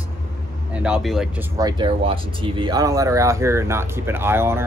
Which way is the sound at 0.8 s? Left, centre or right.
Centre.